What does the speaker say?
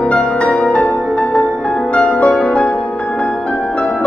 (no speech)